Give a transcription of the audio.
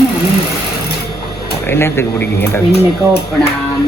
என்னத்துக்கு பிடிக்குங்க? பின்னுக்கு ஓப்பனா.